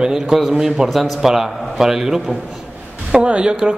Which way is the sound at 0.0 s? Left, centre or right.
Centre.